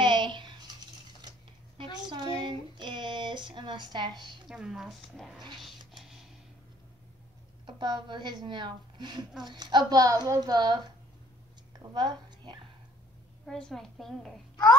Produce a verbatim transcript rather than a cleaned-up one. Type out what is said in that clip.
Okay. Next one is a mustache. Your mustache. Above his mouth. Oh. Above, above. Go above? Yeah. Where's my finger?